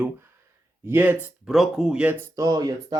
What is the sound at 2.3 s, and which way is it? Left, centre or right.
Speech, right.